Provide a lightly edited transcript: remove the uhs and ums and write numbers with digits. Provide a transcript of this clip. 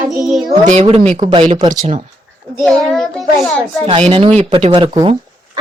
దేవుడు మీకు బయలుపరచును. అయినను ఇప్పటి వరకు.